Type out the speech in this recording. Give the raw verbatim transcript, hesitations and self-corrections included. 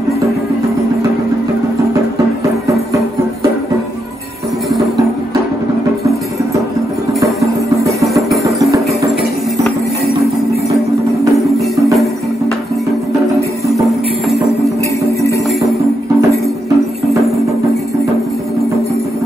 (no speech)